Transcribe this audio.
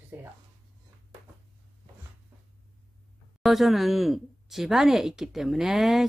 주세요. 저는 집안에 있기 때문에.